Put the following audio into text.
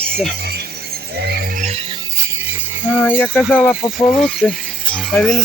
А, я казала пополоти, а він.